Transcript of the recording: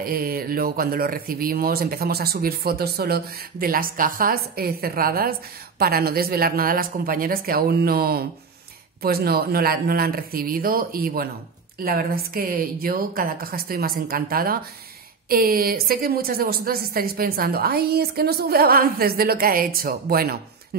Luego cuando lo recibimos empezamos a subir fotos solo de las cajas cerradas para no desvelar nada a las compañeras que aún no la han recibido. Y bueno, la verdad es que yo cada caja estoy más encantada. Sé que muchas de vosotras estaréis pensando, ay, es que no sube avances de lo que ha hecho. Bueno,